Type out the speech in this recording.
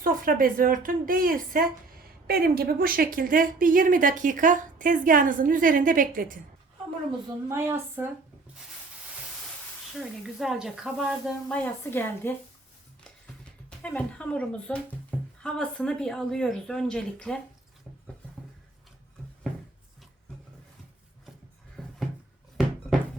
Sofra bezi örtün. Değilse benim gibi bu şekilde bir 20 dakika tezgahınızın üzerinde bekletin. Hamurumuzun mayası şöyle güzelce kabardı. Mayası geldi. Hemen hamurumuzun havasını bir alıyoruz öncelikle.